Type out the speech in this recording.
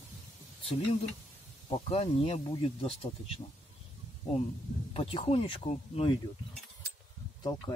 Цилиндр пока не будет достаточно. Он потихонечку, но идет. Толкает.